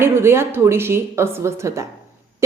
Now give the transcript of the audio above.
हृदयात थोडीशी अस्वस्थता.